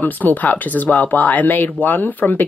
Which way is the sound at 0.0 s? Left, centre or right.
Left.